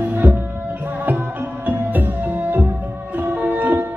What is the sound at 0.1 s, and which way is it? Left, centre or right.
Music, right.